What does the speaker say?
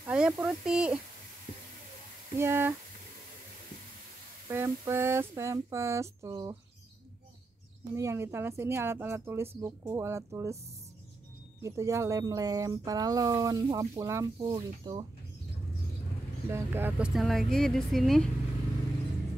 Ada Puruti. Ya. Pempes, pempes tuh. Ini yang ditalas ini alat-alat tulis buku, alat tulis gitu ya, lem-lem, paralon, lampu-lampu gitu. Dan ke atasnya lagi di sini.